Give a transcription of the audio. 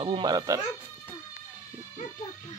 बाबू मारता।